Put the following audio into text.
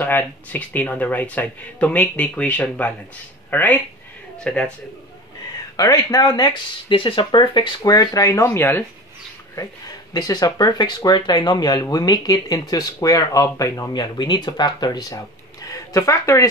Add 16 on the right side to make the equation balance. Alright? So that's it. Alright, now next, this is a perfect square trinomial. Right? This is a perfect square trinomial. We make it into square of binomial. We need to factor this out. To factor this